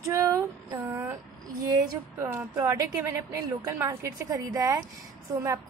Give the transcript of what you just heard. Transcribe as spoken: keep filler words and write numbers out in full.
जो ये जो प्रोडक्ट है मैंने अपने लोकल मार्केट से ख़रीदा है, सो मैं आपको।